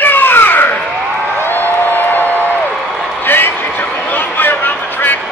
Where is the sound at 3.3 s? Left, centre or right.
Left.